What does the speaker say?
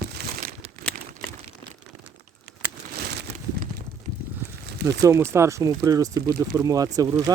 На цьому старшому прирості буде формуватися врожай.